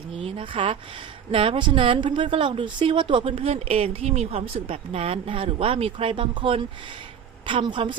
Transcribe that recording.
อย่างนี้นะคะ นะเพราะฉะนั้นเพื่อนๆก็ลองดูซิว่าตัวเพื่อนๆเองที่มีความรู้สึกแบบนั้นนะคะหรือว่ามีใครบางคน ทำความรู้สึก